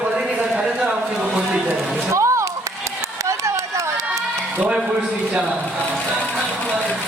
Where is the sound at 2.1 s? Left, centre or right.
Right.